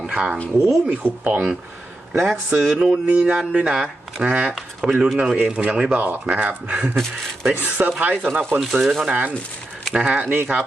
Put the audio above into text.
ทางโอ้มีคูปอง แลกซื้อนู่นนี่นั่นด้วยนะนะฮะเขาไปลุ้นกันเอาเองผมยังไม่บอกนะครับ เป็นเซอร์ไพรส์สำหรับคนซื้อเท่านั้น นะฮะนี่ครับ